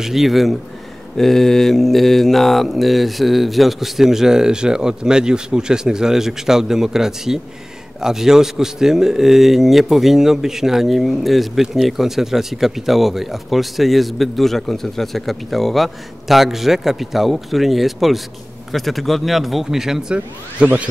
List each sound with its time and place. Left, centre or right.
0.0 s speech: centre
1.1 s mantra: centre
11.6 s speech: centre
20.5 s a sound: right